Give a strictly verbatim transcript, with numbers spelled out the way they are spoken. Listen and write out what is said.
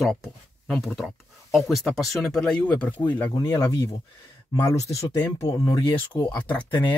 Troppo, non purtroppo. Ho questa passione per la Juve per cui l'agonia la vivo, ma allo stesso tempo non riesco a trattenere.